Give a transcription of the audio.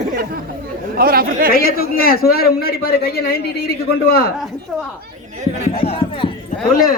கையை தூக்குங்க. சுதாரு முன்னாடி பாரு, கையை 90 டிகிரிக்கு கொண்டு வா. சொல்லு.